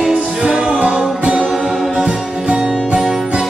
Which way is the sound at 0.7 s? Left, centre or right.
Right.